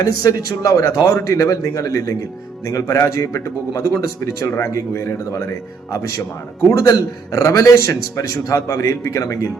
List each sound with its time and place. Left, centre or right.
0.0 s a man's voice: left